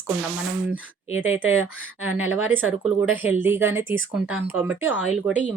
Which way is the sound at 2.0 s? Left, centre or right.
Centre.